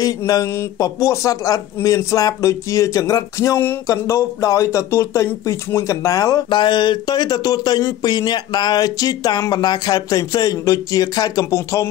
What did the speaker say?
និងពពួកសត្វល្អិតមានស្លាបដូចជាចង្រិតខ្ញុំកណ្ដូបដោយទទួលទិញពីឈ្មួញកណ្ដាលដែលទៅទទួលទិញពីអ្នកដើរជីកតាមបណ្ដាខេត្តផ្សេងៗដូចជាខេត្តកំពង់ធំ។